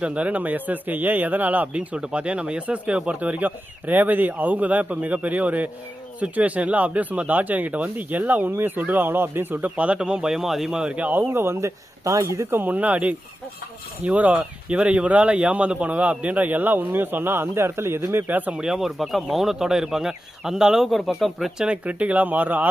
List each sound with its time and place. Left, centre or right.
0.0 s speech: centre
11.3 s speech: right
12.5 s speech: right
18.6 s speech: centre
21.7 s speech: centre